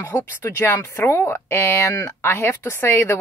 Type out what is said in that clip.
Hoops to jump through, and I have to say the